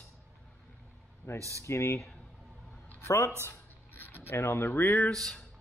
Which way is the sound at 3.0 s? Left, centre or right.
Left.